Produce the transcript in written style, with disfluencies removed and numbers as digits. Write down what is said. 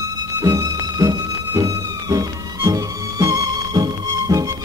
(no speech)